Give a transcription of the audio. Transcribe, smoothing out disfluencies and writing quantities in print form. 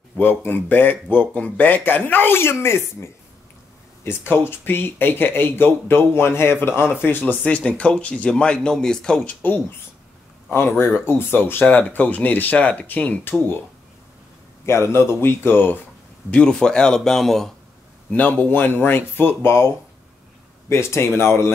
Welcome back, welcome back. I know you miss me. It's Coach P, aka Goat Doe, one half of the unofficial assistant coaches. You might know me as Coach Oos, Honorary Uso. Shout out to Coach Nitty. Shout out to King Tour. Got another week of beautiful Alabama number one ranked football. Best team in all the land.